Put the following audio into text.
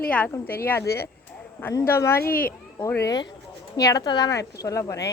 யாருக்கும் தெரியாது. அந்த மாதிரி ஒரு இடத்த தான் நான் இப்போ சொல்ல போகிறேன்.